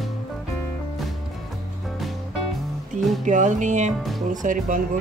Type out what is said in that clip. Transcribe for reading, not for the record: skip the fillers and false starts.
3 प्याज लिए हैं, थोड़ी सारी बंद गोभी।